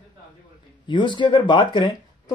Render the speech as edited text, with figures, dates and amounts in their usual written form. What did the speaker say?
use की अगर बात करें तो